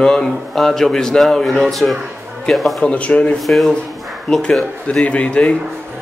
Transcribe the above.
And our job is now, to get back on the training field, look at the DVD.